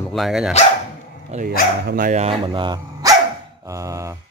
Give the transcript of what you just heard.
Một like cả nhà. Thì hôm nay mình.